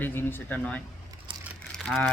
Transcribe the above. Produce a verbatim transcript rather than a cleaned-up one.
জিনিস এটা নয়। আর।